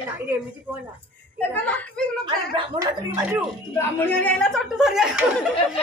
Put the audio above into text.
ଏମିତି କୁହନା। ଏବେ ଲକ୍ଷ୍ମୀ। ଆରେ ବ୍ରାହ୍ମଣ ଟିକେ ବାଜୁ। ବ୍ରାହ୍ମଣୀ ଆଇଲା ଚଟୁ ଧରିବାକୁ।